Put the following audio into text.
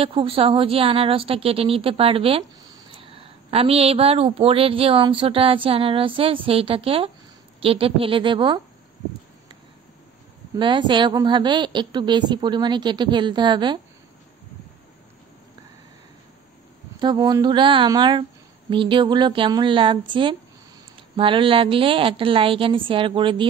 খুব সহজেই আনারসটা কেটে নিতে পারবে। আমি এইবার উপরের যে অংশটা আছে আনারসের সেইটাকে কেটে ফেলে দেব। ব্যাস, এরকমভাবে একটু বেশি পরিমাণে কেটে ফেলতে হবে। তো বন্ধুরা, আমার ভিডিওগুলো কেমন লাগছে, ভালো লাগলে একটা like and share করে দিও।